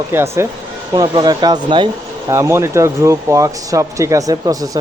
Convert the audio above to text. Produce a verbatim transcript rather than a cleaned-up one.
ওকে আছে, কোনো প্রকার কাজ নাই। Monitor, group, wax সব ঠিক আছে, প্রসেসর।